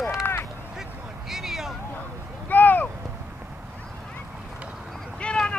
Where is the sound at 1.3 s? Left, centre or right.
Centre.